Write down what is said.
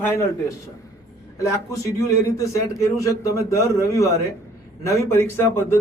Final test છે. એટલે આખું શિડ્યુલ એ રીતે સેટ કર્યું છે કે તમે દર રવિવારે નવી પરીક્ષા પદ્ધતિ.